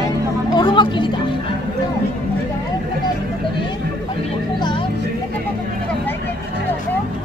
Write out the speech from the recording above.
오르막길이다.